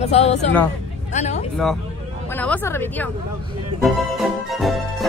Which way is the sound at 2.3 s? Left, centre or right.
Centre.